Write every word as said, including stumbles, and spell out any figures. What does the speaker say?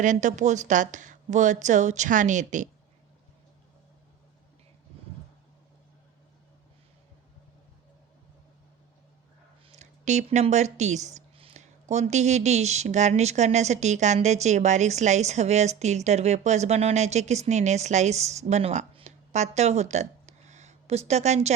पर्यंत पोहोचतात व चव छान येते. टीप नंबर तीस, कोणतीही डिश गार्निश करण्यासाठी कांद्याचे बारीक स्लाईस हवे असतील तर वेफर्स बनवण्याच्या किसणीने स्लाईस बनवा, पातळ होतात. पुस्तकांच्या.